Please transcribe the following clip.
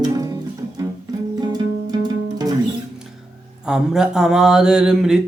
আমরা আমাদের।